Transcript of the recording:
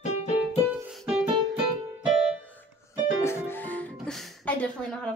I definitely know how to